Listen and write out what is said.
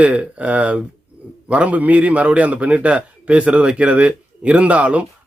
வரம்பு மீறி மறுபடியும் அந்த பெண்ணிட்ட பேசுறது வைக்கிறது இருந்தாலும்.